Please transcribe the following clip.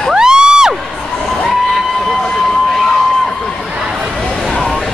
Woo!